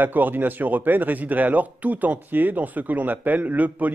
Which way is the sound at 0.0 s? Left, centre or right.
Right.